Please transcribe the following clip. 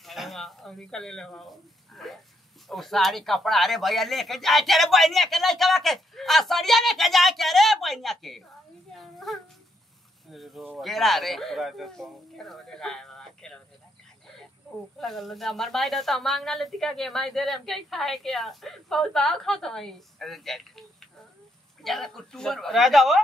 America ले ले बाबा। ओ साड़ी कपड़ा अरे भैया लेके जाए के रे बहनिया के लइकवा के, आ साड़िया लेके जाए के रे बहनिया के। केरा रे। पूरा देता हूँ। भूख लगल ना हमार माई ना तो मांगना लेती का के माई दे रे हम के खाए के आ। बहुत भाव खाता हई। अरे जा जा कुटुअर। राजा हो।